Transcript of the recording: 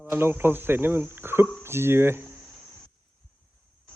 ลงพรมเสร็จนี่มันคึบจีเลย